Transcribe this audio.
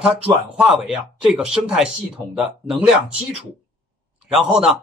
它转化为这个生态系统的能量基础，然后呢，